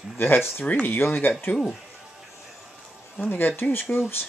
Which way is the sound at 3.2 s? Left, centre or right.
Left.